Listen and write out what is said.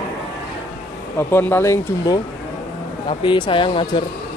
Babon paling jumbo, tapi sayang majer.